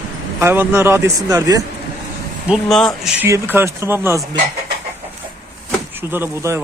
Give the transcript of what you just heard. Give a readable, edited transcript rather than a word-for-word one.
Hayvanlar rahat etsinler diye. Bununla şu yemi karıştırmam lazım benim. Şurada da buğday var.